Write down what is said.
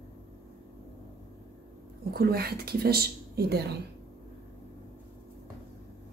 وكل واحد كيفاش يديرهم.